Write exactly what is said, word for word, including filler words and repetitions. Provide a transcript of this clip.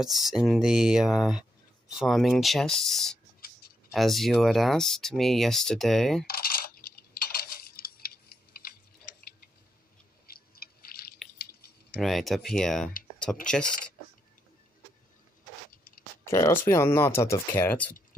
In the uh, farming chests, as you had asked me yesterday. Right, up here, top chest. Carrots, we are not out of carrots.